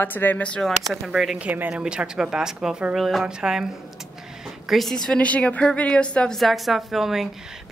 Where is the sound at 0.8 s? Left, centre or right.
Centre.